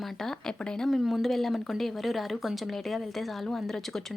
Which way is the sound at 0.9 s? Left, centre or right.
Centre.